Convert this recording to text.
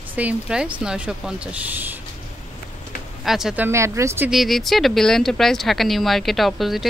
Same price 950। আচ্ছা, তো আমি অ্যাড্রেসটি দিয়ে দিচ্ছি। এটা বিল enterprise, Dhaka new market অপোজিটে।